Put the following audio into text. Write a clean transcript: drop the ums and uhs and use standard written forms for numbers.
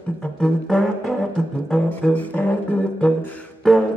(no speech)